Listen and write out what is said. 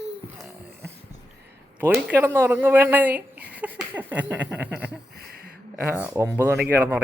പോയി കിടന്നുറങ്ങു വേണ്ട നീ. 9 മണിക്ക് കിടന്നുറങ്ങി.